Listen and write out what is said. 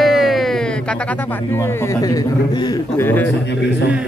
Kata-kata Pak. Di luar kota Jember, bahwasanya besok.